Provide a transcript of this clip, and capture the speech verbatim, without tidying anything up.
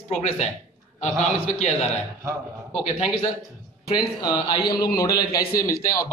Progress है, आ, काम इस पर किया जा रहा है। हाँ। Okay, thank you sir. Friends, आइए हम लोग नोडल अधिकारी से मिलते हैं और।